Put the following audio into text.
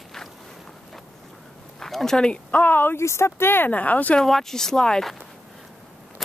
I'm trying to. Oh, you stepped in. I was gonna watch you slide.